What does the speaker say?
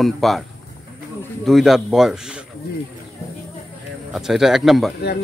পার, দুই দাঁত বয়স। আচ্ছা, এটা এক নাম্বার।